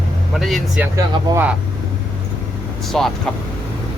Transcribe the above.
มันได้ยินเสียงเครื่องครับเพราะว่า สอดครับ